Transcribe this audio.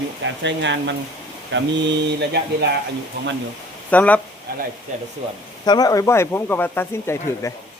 การใช้งานมันก็มีระยะเวลาอายุของมันอยู่ สำหรับ อะไรแต่ละส่วน สำหรับอ้อยบ่อยผมก็ว่าตัดสินใจถูกเด้